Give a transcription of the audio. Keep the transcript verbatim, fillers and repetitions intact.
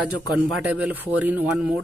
जो convertible four in one mode.